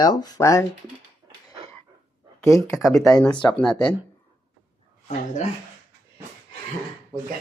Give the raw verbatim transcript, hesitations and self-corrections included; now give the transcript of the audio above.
Five. Okay, kakabit tayo ng strap natin. Oh, tara. Huwag.